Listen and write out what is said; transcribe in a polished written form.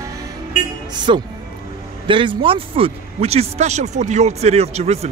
So, there is one food which is special for the old city of Jerusalem.